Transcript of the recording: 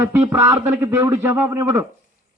ప్రతి ప్రార్థనకి దేవుడు జవాబునివ్వడు.